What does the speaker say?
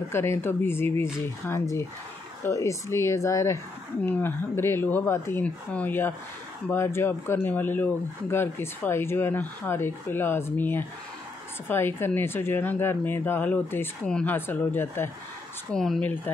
करें तो busy busy. हाँ जी, तो इसलिए ज़ाहिर है घरेलू ख़वातीन हों या बाहर जॉब करने वाले लोग, घर की सफाई जो है ना हर एक पे लाज़मी है। सफाई करने से जो है ना घर में दाखिल होते ही सुकून हासिल हो जाता है, सुकून मिलता है।